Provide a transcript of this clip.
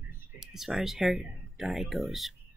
as far as hair dye goes.